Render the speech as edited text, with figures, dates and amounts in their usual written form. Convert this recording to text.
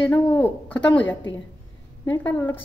ना वो ख़त्म हो जाती है। मैंने कहा।